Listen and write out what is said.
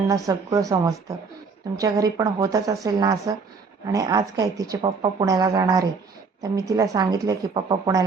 सगळं समजतं. तुमच्या घरी पण होतच असेल ना असं? आणि आज काय, तिचे पप्पा पुण्याला जाणार आहे, तर मी तिला सांगितलं की पप्पा पुण्याला.